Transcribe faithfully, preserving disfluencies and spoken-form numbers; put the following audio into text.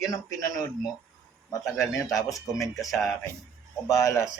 Yun ang pinanood mo. Matagal na yun, tapos comment ka sa akin. O bahala.